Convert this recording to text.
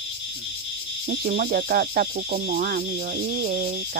Nếu chỉ mới giờ có tập phụ cô mỏ à, mình có ý.